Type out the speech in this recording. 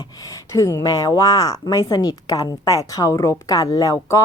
ถึงแม้ว่าไม่สนิทกันแต่เคารพกันแล้วก็